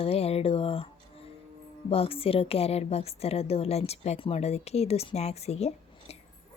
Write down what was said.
ಎರಡು ಬಾಕ್ಸ್ ಇರೋ carrier box ಥರದ್ದು ಲಂಚ್ ಪ್ಯಾಕ್ ಮಾಡೋದಕ್ಕೆ. ಇದು ಸ್ನ್ಯಾಕ್ಸಿಗೆ.